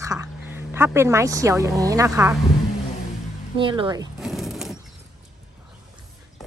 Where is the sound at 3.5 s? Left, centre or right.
Centre.